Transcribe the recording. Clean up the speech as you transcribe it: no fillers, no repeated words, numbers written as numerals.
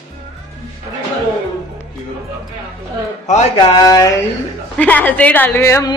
Hi guys. ऐसे ही डालू है।